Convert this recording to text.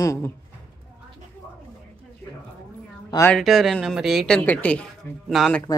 Auditorium number 8 అని పెట్టి నాన్నకి.